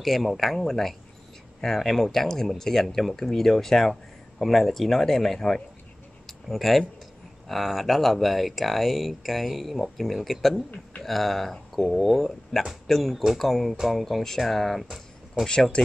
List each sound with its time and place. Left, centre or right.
0.0 s speech: centre
6.2 s a sound: centre
7.4 s speech: centre
15.4 s speech: centre